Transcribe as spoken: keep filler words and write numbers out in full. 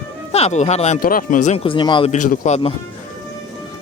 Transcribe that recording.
А, тут гарний антураж, ми взимку знімали більш докладно.